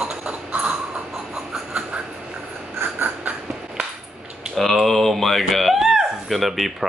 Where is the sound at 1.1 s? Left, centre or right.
Centre.